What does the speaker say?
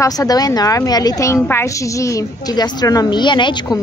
Calçadão enorme, ali tem parte de gastronomia, né, de comida.